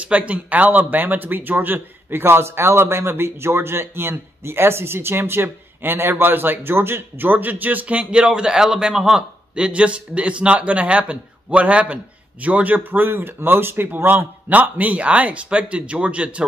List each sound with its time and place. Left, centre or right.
0.0 s speech: right
8.0 s a man's voice: right
9.7 s a man's voice: right